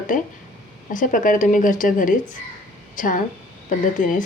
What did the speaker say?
अशा प्रकारे तुम्ही घरच्या घरीच छान पद्धतीने.